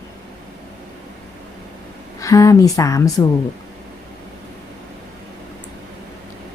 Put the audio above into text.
5มี3สูตร